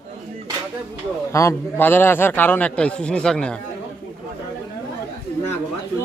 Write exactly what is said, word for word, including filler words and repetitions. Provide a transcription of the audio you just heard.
আমার বাজারে আসার কারণ একটাই, শুশনি শাক নেওয়া।